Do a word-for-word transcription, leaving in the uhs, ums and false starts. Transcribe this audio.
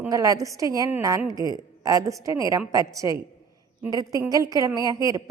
உங்கள் அதிர்ஷ்ட எண் நான்கு, அதிர்ஷ்ட நிறம் பச்சை. இன்று திங்கள் கிழமையாக இருப்ப.